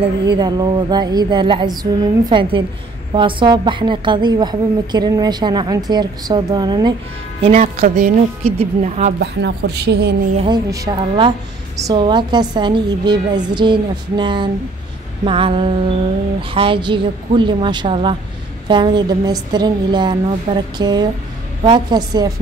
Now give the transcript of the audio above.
Iidaa loo wadaa, iidaa la casuumay, ma fahanteen? Waa soo baxnay, qadii waxba ma karin, meeshaana cunto yar kasoo doonanay inaa qadeyno, kadibna aa baxno qorshaheena yahay insha Allah. Soo waa kaas ani iyo baby Azriin, Afnaan, macal xaajiga, kulli maasha Allah, family dhammaystiran, Ilaah noo barakeeyo. Waa kaasi.